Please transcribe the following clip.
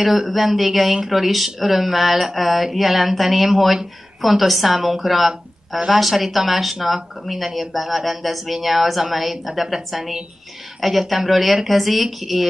Vendégeinkről is örömmel jelenteném, hogy fontos számunkra Vásáry Tamásnak minden évben a rendezvénye az, amely a Debreceni Egyetemről érkezik.